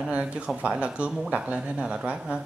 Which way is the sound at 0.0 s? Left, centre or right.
Centre.